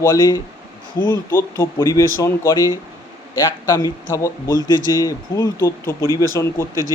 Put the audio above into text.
বলে, ভুল তথ্য পরিবেশন করে। একটা মিথ্যা বলতে যেয়ে, ভুল তথ্য পরিবেশন করতে যেয়ে।